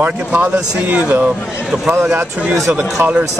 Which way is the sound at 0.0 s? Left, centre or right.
Right.